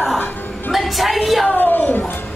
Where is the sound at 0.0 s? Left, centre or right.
Centre.